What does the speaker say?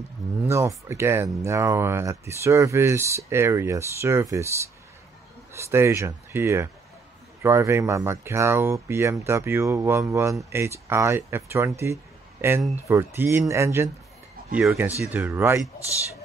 North again, now at the service area, service station here. Driving my Macau BMW 118i F20 N14 engine. Here you can see the right.